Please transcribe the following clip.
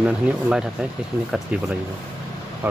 যিমানখিনি ওলাই থাকে সেইখিনি কাটি দিব লাগিব।